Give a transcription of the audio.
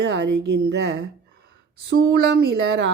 அறிகின்ற சூலம் இலர்.